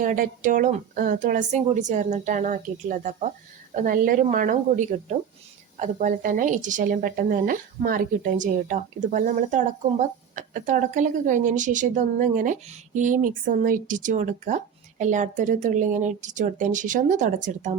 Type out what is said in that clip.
ഡെറ്റോളും തുളസിയും കൂടി ചേർന്നിട്ടാണ് ആക്കിയിട്ടുള്ളത്. അപ്പോൾ നല്ലൊരു മണം കൂടി കിട്ടും. അതുപോലെ തന്നെ ഈച്ചശല്യം പെട്ടെന്ന് തന്നെ മാറിക്കിട്ടുകയും ചെയ്യും കേട്ടോ. ഇതുപോലെ നമ്മൾ തുടക്കലൊക്കെ കഴിഞ്ഞതിന് ശേഷം ഇതൊന്നിങ്ങനെ ഈ മിക്സ് ഒന്ന് ഇറ്റിച്ച് കൊടുക്കുക. എല്ലായിടത്തും ഒരു തുള്ളി ഇങ്ങനെ ഇറ്റിച്ച് കൊടുത്തതിന് ശേഷം ഒന്ന് തുടച്ചെടുത്താൽ.